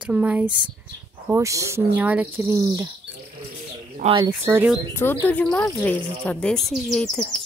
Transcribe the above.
Mais roxinha, olha que linda. Olha, floriu tudo de uma vez, tá desse jeito aqui.